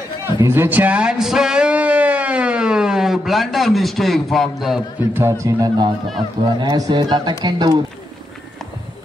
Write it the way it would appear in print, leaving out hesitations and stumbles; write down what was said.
Is a chance. Oh, blunder mistake from the Peter Chinanath. Atwane se tatakendo.